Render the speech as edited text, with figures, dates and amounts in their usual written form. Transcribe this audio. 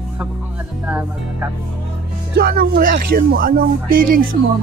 Wala po akong alam na magkakaroon. So anong reaction mo? Anong feelings mo?